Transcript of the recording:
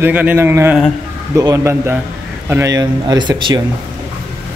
Doon kaninang na doon banda, ano yun, reception.